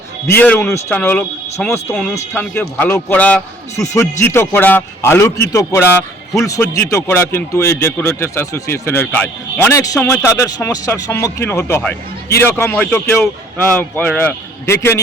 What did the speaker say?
বিয়ের অনুষ্ঠান হলো, সমস্ত অনুষ্ঠানকে ভালো করা, সুসজ্জিত করা, আলোকিত করা, ফুলসজ্জিত করা কিন্তু এই ডেকোরেটার্স অ্যাসোসিয়েশনের কাজ। অনেক সময় তাদের সমস্যার সম্মুখীন হতে হয়। কীরকম হয়তো কেউ ডেকে নিয়ে।